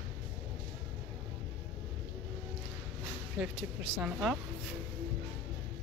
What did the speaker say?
50% off.